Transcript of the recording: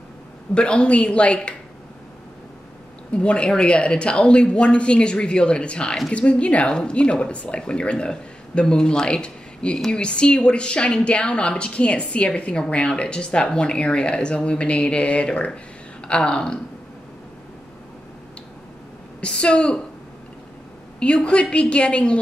But only like one area at a time, only one thing is revealed at a time. Because when you know what it's like when you're in the moonlight. You see what it's shining down on, but you can't see everything around it. Just that one area is illuminated or, so you could be getting